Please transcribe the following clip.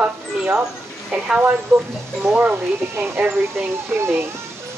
Puffed me up, and how I looked morally became everything to me.